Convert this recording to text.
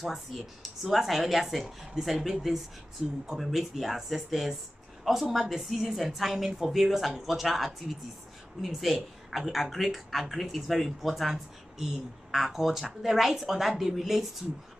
Aseɛ. So as I earlier said, they celebrate this to commemorate their ancestors, also mark the seasons and timing for various agricultural activities. Wonim sɛ agric is very important in our culture. The rite on that day relates to.